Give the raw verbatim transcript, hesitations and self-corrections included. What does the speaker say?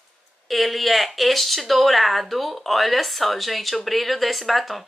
Ele é este dourado, olha só, gente, o brilho desse batom.